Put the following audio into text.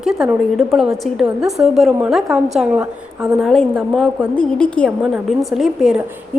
தன்னோட இடுப்பில் வச்சுக்கிட்டு வந்து சிவபெருமானை காமிச்சாங்களாம். அதனால் இந்த அம்மாவுக்கு வந்து இடுக்கி அம்மன் அப்படின்னு சொல்லி பேர்.